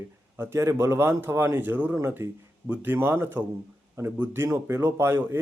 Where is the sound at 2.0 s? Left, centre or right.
Right.